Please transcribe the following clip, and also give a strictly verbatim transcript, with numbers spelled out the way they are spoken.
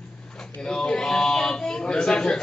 You know, Can I say something? uh, et cetera.